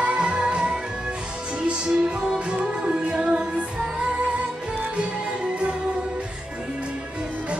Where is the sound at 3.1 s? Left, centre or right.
Centre.